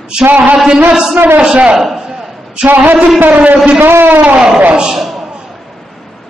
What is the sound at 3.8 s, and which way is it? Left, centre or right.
Speech, right.